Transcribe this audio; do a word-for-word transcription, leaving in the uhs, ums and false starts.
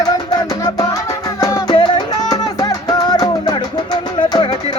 రేవంతన్న పాలనలో. తెలంగాణ సర్కారు నడుపుతున్న ప్రగతి.